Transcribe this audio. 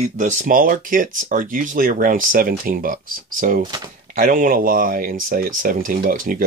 The smaller kits are usually around 17 bucks. So I don't want to lie and say it's 17 bucks and you go